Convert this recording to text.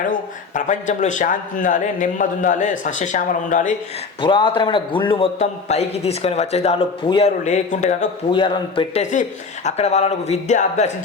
ప్రపంచంలో శాంతి ఉండాలి, నెమ్మది ఉండాలి, సస్యశ్యామలం ఉండాలి. పురాతనమైన గుళ్ళు మొత్తం పైకి తీసుకొని వచ్చేసి దానిలో పూజారులు లేకుంటే కనుక పూజారులను పెట్టేసి అక్కడ వాళ్ళకు విద్య అభ్యసించ.